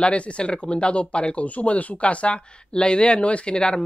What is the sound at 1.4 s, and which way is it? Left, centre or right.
Speech, left.